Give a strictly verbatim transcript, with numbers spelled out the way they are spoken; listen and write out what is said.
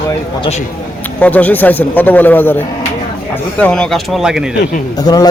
পঁচাশি। পঁচাশি চাইছেন, কত বলে বাজারে? আজকে তো এখনো কাস্টমার লাগেনি। এখনো।